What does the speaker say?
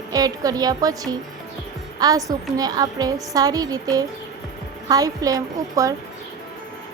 Add કર્યા પછી આ સૂપને આપણે સારી રીતે હાઈ ફ્લેમ ઉપર.